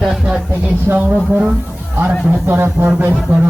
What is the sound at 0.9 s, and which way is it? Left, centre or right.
Speech, right.